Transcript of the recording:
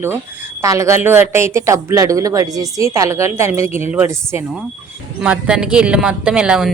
తలగళ్ళు అట్టు అయితే టబ్బులు అడుగులు పడిచేసి తలగళ్ళు దాని మీద గిన్నెలు పడిస్తాను. మొత్తానికి ఇల్లు మొత్తం ఇలా ఉంది.